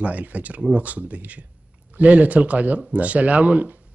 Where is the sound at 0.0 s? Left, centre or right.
Right.